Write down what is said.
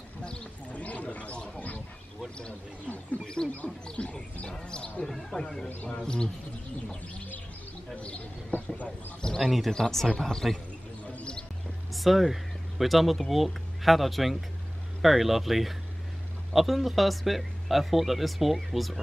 I needed that so badly. So, we're done with the walk, had our drink, very lovely. Other than the first bit, I thought that this walk was